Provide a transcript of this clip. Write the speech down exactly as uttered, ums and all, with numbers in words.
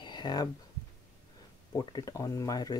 Have put it on my wrist.